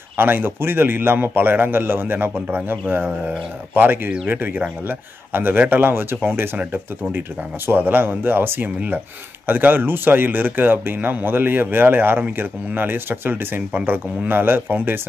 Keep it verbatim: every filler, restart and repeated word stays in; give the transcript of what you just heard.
ஆனால் இந்த புரிதல் இல்லாமல் பல இடங்களில் வந்து என்ன பண்ணுறாங்க, பாறைக்கு வேட்டு வைக்கிறாங்கல்ல, அந்த வேட்டெல்லாம் வச்சு ஃபவுண்டேஷனை டெப்த்து தோண்டிட்டு இருக்காங்க. ஸோ அதெல்லாம் வந்து அவசியம் இல்லை. அதுக்காக லூஸ் ஆயில் இருக்குது அப்படின்னா முதல்லயே வேலையை ஆரம்பிக்கிறதுக்கு முன்னாலேயே ஸ்ட்ரக்சரல் டிசைன் பண்ணுறதுக்கு முன்னால் ஃபவுண்டேஷன்.